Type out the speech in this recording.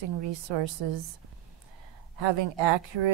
Resources, having accurate.